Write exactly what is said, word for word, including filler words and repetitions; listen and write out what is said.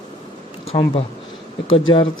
ખાંભા એક હજાર.